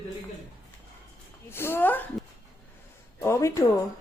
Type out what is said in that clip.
Mithu, O Mithu.